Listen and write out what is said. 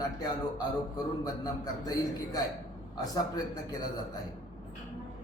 नाट्य आरोप करून बदनाम करता येईल की काय, असा प्रयत्न केला जात आहे.